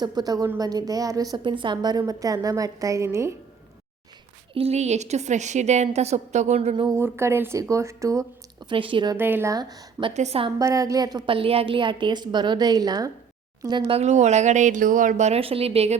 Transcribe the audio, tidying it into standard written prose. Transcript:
ಸೊಪ್ಪು ತೊಗೊಂಡು ಬಂದಿದ್ದೆ. ಅರವೆ ಸೊಪ್ಪಿನ ಸಾಂಬಾರು ಮತ್ತು ಅನ್ನ ಮಾಡ್ತಾಯಿದ್ದೀನಿ. ಇಲ್ಲಿ ಎಷ್ಟು ಫ್ರೆಶ್ ಇದೆ ಅಂತ ಸೊಪ್ಪು ತೊಗೊಂಡ್ರು ಊರ ಕಡೆಯಲ್ಲಿ ಸಿಗೋಷ್ಟು ಫ್ರೆಶ್ ಇರೋದೇ ಇಲ್ಲ. ಮತ್ತು ಸಾಂಬಾರಾಗಲಿ ಅಥವಾ ಪಲ್ಯ ಆಗಲಿ ಆ ಟೇಸ್ಟ್ ಬರೋದೇ ಇಲ್ಲ. ನನ್ನ ಮಗಳು ಒಳಗಡೆ ಇದ್ಲು, ಅವಳು ಬರೋಷ್ಟರಲ್ಲಿ ಬೇಗ.